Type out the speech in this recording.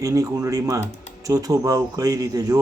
એની કુંડળીમાં ચોથો ભાવ કઈ રીતે જોવો.